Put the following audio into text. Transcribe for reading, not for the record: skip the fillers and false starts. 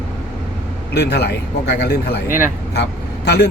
ลื่นถลายป้องกันการลื่นถลาย นี่นะ ครับ ถ้าลื่น